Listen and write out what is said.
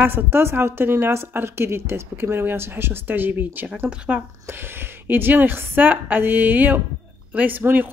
الطاس عاوتاني ناس اركيديتاس بكي ما نويا شي حاجة استعجبي يجي غا كنترخبا يجي خصها هادي ريسموني.